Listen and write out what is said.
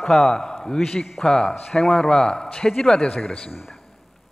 화, 의식화, 생활화, 체질화돼서 그렇습니다.